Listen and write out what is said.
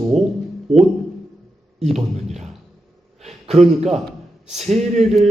옷 입었느니라. 그러니까 세례를